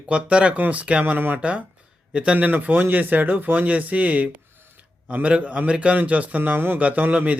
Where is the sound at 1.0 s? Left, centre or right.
Right.